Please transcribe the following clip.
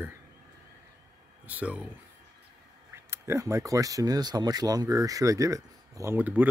So yeah, my question is, how much longer should I give it? Along with the Buddha.